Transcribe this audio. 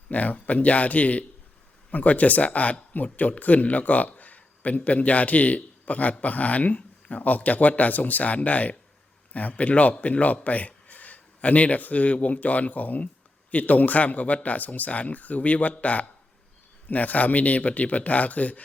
นะปัญญาที่ มันก็จะสะอาดหมดจดขึ้น แล้วก็เป็นปัญญาที่ประหัตประหารออกจากวัฏฏะสงสารได้ นะเป็นรอบเป็นรอบไป อันนี้แหละคือวงจรของที่ตรงข้ามกับวัฏฏะสงสารคือวิวัฏฏะ นะคามินีปฏิปทาคือ